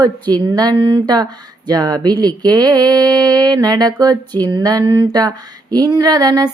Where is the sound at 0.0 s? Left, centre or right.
Right.